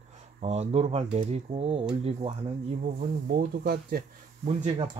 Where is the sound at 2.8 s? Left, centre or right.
Right.